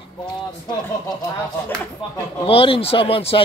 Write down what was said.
Bastard. Absolute fucking Why didn't someone say